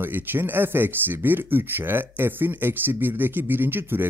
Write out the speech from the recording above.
için f eksi 1 3'e, f'in eksi 1'deki birinci türevi.